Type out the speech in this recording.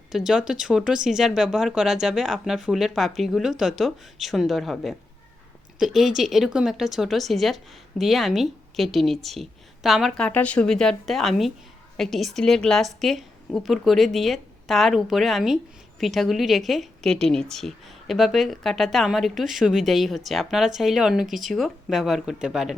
তো যত ছোট সিজার ব্যবহার করা যাবে আপনার ফুলের পাপড়িগুলো তত সুন্দর হবে। তো এই যে এরকম একটা ছোট সিজার দিয়ে আমি কেটে নিচ্ছি। তো আমার কাটার সুবিধার্থে আমি একটি স্টিলের গ্লাসকে উপর করে দিয়ে তার উপরে আমি পিঠাগুলি রেখে কেটে নিচ্ছি। এভাবে কাটাতে আমার একটু সুবিধাই হচ্ছে। আপনারা চাইলে অন্য কিছুও ব্যবহার করতে পারেন।